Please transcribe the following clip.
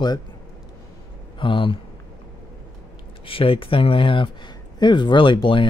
Shake thing they have. It was really bland.